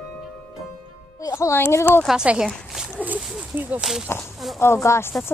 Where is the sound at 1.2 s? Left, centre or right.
Left.